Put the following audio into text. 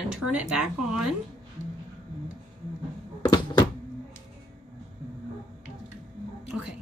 And turn it back on. Okay.